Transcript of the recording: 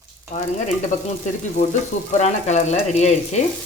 பாருங்கள், ரெண்டு பக்கமும் திருப்பி போட்டு சூப்பரான கலரில் ரெடி ஆயிடுச்சு.